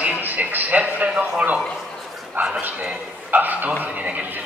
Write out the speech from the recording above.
Σε ξέφρενο χορό. Άλλωστε, αυτό δεν είναι και.